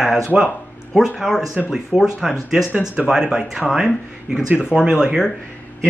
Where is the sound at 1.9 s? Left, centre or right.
Right.